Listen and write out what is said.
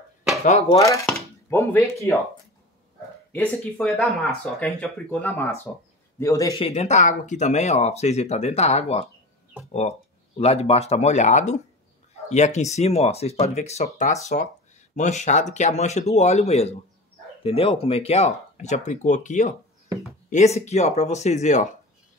Então agora, vamos ver aqui, ó. Esse aqui foi a da massa, ó, que a gente aplicou na massa, ó. Eu deixei dentro da água aqui também, ó. Pra vocês verem, tá dentro da água, ó. Ó, o lado de baixo tá molhado. E aqui em cima, ó, vocês podem ver que só tá só manchado, que é a mancha do óleo mesmo. Entendeu? Como é que é, ó? A gente aplicou aqui, ó. Esse aqui, ó, pra vocês verem, ó.